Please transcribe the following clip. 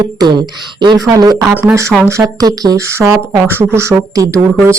তেল। এর ফলে আপনার সংসার থেকে সব অশুভ শক্তি দূর হয়ে।